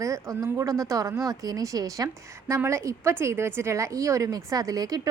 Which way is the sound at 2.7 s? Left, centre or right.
Right.